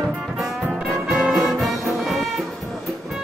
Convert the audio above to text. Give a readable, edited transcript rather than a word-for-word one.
(no speech)